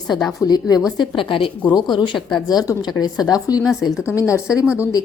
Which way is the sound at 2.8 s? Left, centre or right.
Left.